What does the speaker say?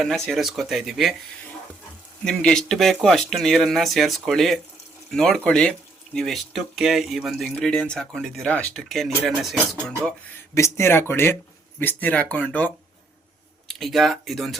ಸೇರಿಸ್ಕೊತಾ ಇದ್ದೀವಿ. ನಿಮ್ಗೆ ಎಷ್ಟು ಬೇಕೋ ಅಷ್ಟು ನೀರನ್ನು ಸೇರಿಸ್ಕೊಳ್ಳಿ. ನೋಡ್ಕೊಳ್ಳಿ, ನೀವು ಎಷ್ಟಕ್ಕೆ ಈ ಒಂದು ಇಂಗ್ರೀಡಿಯೆಂಟ್ಸ್ ಹಾಕ್ಕೊಂಡಿದ್ದೀರಾ ಅಷ್ಟಕ್ಕೆ ನೀರನ್ನು ಸೇರಿಸ್ಕೊಂಡು ಬಿಸಿನೀರು ಹಾಕ್ಕೊಳ್ಳಿ. ಬಿಸಿನೀರು ಹಾಕ್ಕೊಂಡು ಈಗ ಇದೊಂದು.